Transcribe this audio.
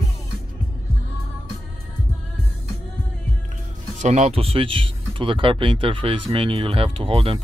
So now to switch to the CarPlay interface menu, you'll have to hold and